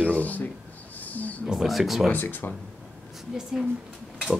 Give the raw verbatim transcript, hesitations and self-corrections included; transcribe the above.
Six. One point six one. One point six one. The same.